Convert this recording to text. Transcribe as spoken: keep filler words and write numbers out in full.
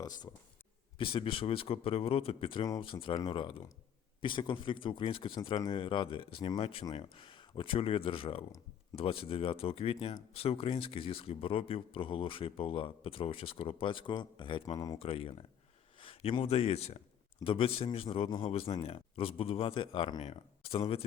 Після більшовицького перевороту підтримав Центральну Раду. Після конфлікту Української Центральної Ради з Німеччиною очолює державу. двадцять дев'ятого квітня Всеукраїнський з'їзд хліборобів проголошує Павла Петровича Скоропадського гетьманом України. Йому вдається добитися міжнародного визнання, розбудувати армію, встановити